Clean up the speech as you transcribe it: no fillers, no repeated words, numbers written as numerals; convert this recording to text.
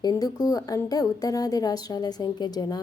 ఎందుకు అంటే ఉత్తరాది రాష్ట్రాల సంఖ్య జనాభా.